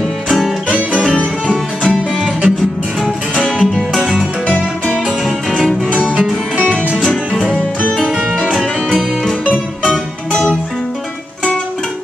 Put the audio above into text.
(no speech)